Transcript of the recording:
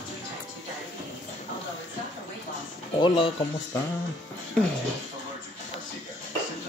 Hola, ¿cómo están?